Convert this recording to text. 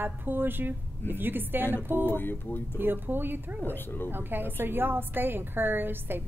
Pulls you, if you can stand the pull, he'll pull you through. He'll pull you through it. Absolutely. Okay, so y'all stay encouraged, stay.